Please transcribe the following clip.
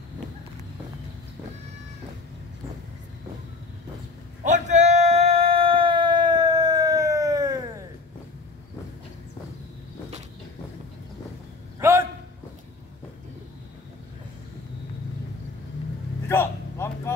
Gerak! Tiga langkah.